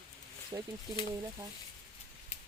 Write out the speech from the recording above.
สวยจริงๆเลยนะคะ